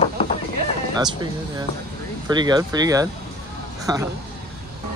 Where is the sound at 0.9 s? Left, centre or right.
Centre.